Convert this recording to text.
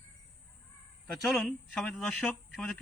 তো চলুন সবাই দর্শক, সবাই।